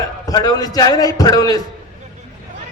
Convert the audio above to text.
फडणवीसची आहे ना ही फडणवीस.